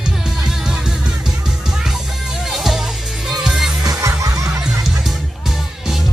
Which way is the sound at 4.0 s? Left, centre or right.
Right.